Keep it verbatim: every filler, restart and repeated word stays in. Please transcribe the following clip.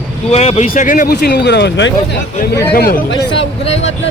તું અહીંયા પૈસા કેને પૂછીને ઉઘરાવે છે ભાઈ? બે મિનિટ ખમો. પૈસા ઉઘરાવ્યા જ.